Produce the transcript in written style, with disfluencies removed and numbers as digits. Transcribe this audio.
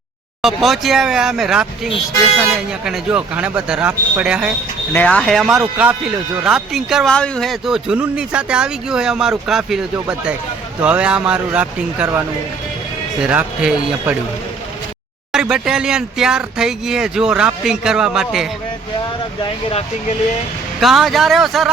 તો પહોંચી આવ્યા અમે રાફ્ટિંગ સ્ટેશને. અહીંયા કને જો ઘણા બધા રાફ્ટ પડ્યા છે અને આ હે અમારું કાફીલો, જો રાફ્ટિંગ કરવા આવ્યું છે, તો જુનૂનની સાથે આવી ગયું છે અમારું કાફીલો જો બધાય. તો હવે આ મારું રાફ્ટિંગ કરવાનું તે રાફ્ટ છે અહીંયા પડ્યું. અમારી બટાલિયન તૈયાર થઈ ગઈ છે જો રાફ્ટિંગ કરવા માટે. तैयार, अब जाएंगे राफ्टिंग के लिए। कहाँ जा रहे हो सर?